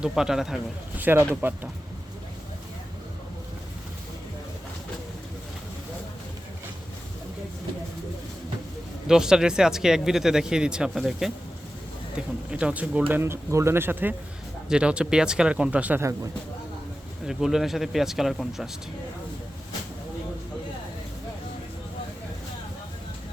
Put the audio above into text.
দোপাট্টাটা থাকবে, সেরা দোপাট্টা। 10টা ড্রেসে আজকে এক ভিডিওতে দেখিয়ে দিচ্ছি আপনাদেরকে। দেখুন, এটা হচ্ছে গোল্ডেনের সাথে যেটা হচ্ছে পেঁয়াজ কালার কন্ট্রাস্টটা থাকবে, গোল্ডেনের সাথে পেঁয়াজ কালার কন্ট্রাস্ট।